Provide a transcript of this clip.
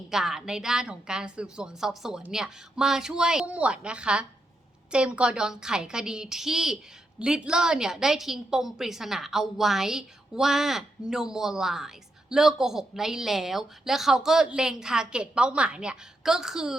กาจในด้านของการสืบสวนสอบสวนเนี่ย มาช่วยผู้หมวดนะคะ เจมส์กอร์ดอนไขคดีที่ริดเลอร์เนี่ยได้ทิ้งปมปริศนาเอาไว้ว่า no more lies เลิกโกหกได้แล้ว และเขาก็เล็ง target เป้าหมายเนี่ย ก็คือ